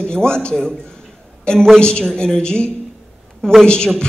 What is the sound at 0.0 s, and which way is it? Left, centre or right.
A woman's voice, centre.